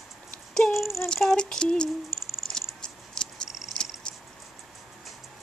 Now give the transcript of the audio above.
Ding, I got a key.